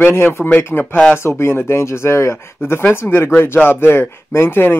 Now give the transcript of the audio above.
Prevent him from making a pass, he'll be in a dangerous area. The defenseman did a great job there, maintaining